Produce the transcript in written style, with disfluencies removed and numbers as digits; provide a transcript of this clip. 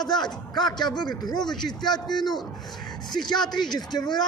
Как я выгляжу ровно через 5 минут. Психиатрически.